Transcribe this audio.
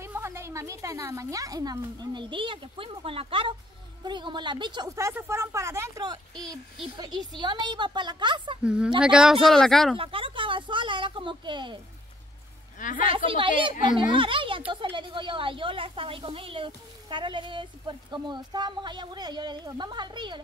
Fuimos donde mi mamita en la mañana, en el día que fuimos con la Caro, pero como las bichas, ustedes se fueron para adentro y si yo me iba para la casa, Se quedaba sola la Caro. La Caro quedaba sola, era como que Ajá, o sea, se iba a ir, pues mejor ella. Entonces le digo yo, a Yola estaba ahí con ella y le digo, Caro le digo, porque como estábamos ahí aburridas, yo le digo, vamos al río.